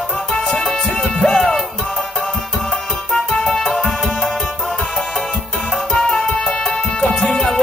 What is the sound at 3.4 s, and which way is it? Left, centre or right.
Music, centre.